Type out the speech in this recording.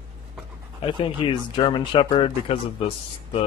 I think he's German Shepherd because of the